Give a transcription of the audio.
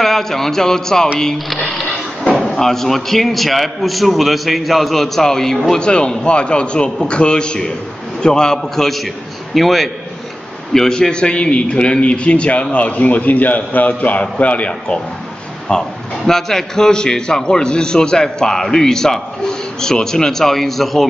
来要讲的叫做噪音，啊，什么听起来不舒服的声音叫做噪音。不过这种话叫做不科学，这种话不科学，因为有些声音你可能你听起来很好听，我听起来快要抓快要两公。好，那在科学上或者是说在法律上所称的噪音是后。